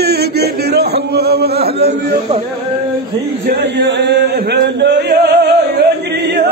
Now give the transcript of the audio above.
قد راح.